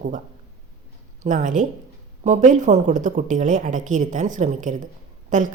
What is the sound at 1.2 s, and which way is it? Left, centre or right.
A woman's voice, right.